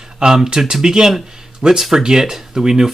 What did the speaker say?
To begin, let's forget that we knew